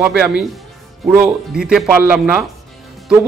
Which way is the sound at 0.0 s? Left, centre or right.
Centre.